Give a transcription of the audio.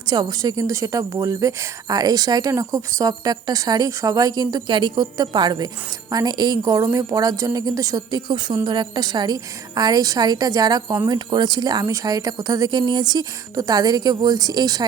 অবশ্যই কিন্তু সেটা বলবে। আর এই শাড়িটা না খুব সফট একটা শাড়ি, সবাই কিন্তু ক্যারি করতে পারবে, মানে এই গরমে পরার জন্য কিন্তু সত্যি খুব সুন্দর একটা শাড়ি। আর এই শাড়িটা যারা কমেন্ট করেছিলে আমি শাড়িটা কোথা থেকে নিয়েছি, তো তাদেরকে বলছি এই শাড়ি।